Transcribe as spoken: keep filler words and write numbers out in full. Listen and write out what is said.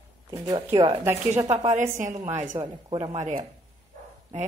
Entendeu? Aqui, ó, daqui já tá aparecendo mais, olha, cor amarela, né?